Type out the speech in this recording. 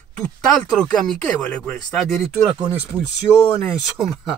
Tutt'altro che amichevole questa, addirittura con espulsione, insomma.